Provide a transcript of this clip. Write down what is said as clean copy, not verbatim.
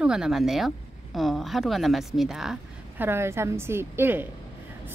하루가 남았네요. 하루가 남았습니다. 8월 30일.